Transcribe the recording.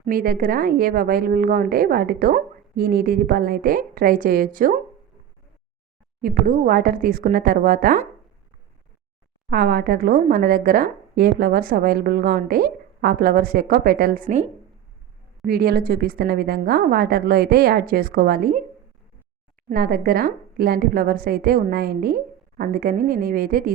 మీ దగ్గర ఏవి అవైలబుల్గా ఉంటే వాటితో ఈ నీటి దీపాలను అయితే ట్రై చేయొచ్చు. ఇప్పుడు వాటర్ తీసుకున్న తర్వాత ఆ వాటర్లో మన దగ్గర ఏ ఫ్లవర్స్ అవైలబుల్గా ఉంటే ఆ ఫ్లవర్స్ యొక్క పెటల్స్ని వీడియోలో చూపిస్తున్న విధంగా వాటర్లో అయితే యాడ్ చేసుకోవాలి. నా దగ్గర ఇలాంటి ఫ్లవర్స్ అయితే ఉన్నాయండి, అందుకని నేను ఇవైతే.